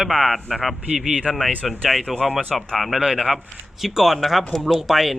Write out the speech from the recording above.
บาทนะครับ พี่ๆท่านไหนสนใจโทรเข้ามาสอบถามได้เลยนะครับ คลิปก่อนนะครับผมลงไป